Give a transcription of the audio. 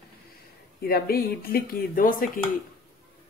இது அப்படியே இட்லிக்கு, தோசைக்கு.